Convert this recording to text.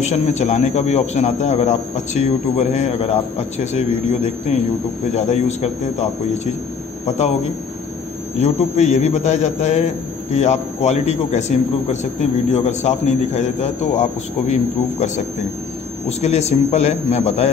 Motion में चलाने का भी ऑप्शन आता है। अगर आप अच्छे यूट्यूबर हैं, अगर आप अच्छे से वीडियो देखते हैं, यूट्यूब पे ज़्यादा यूज़ करते हैं, तो आपको ये चीज़ पता होगी। यूट्यूब पे ये भी बताया जाता है कि आप क्वालिटी को कैसे इम्प्रूव कर सकते हैं। वीडियो अगर साफ़ नहीं दिखाई देता है तो आप उसको भी इम्प्रूव कर सकते हैं। उसके लिए सिंपल है, मैं बताया।